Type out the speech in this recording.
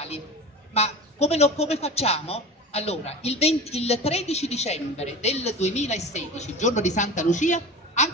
Ma come facciamo? Allora, il 13 dicembre del 2016, giorno di Santa Lucia, anche